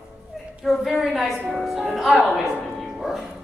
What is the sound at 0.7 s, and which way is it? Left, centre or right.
A woman's voice, centre.